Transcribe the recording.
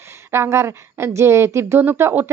রাঙ্গার যে তীর ধনুকটা ওটা।